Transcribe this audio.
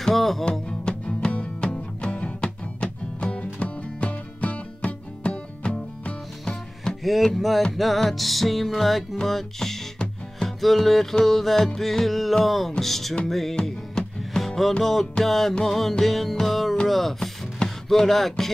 Come. It might not seem like much, the little that belongs to me, or no diamond in the rough, but I can't.